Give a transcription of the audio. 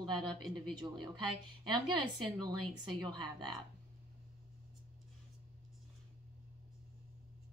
That up individually, okay? And I'm going to send the link so you'll have that.